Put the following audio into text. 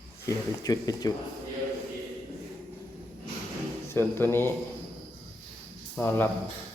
เขี่ยเป็นจุดเป็นจุด ส่วนตัวนี้ นอนหลับ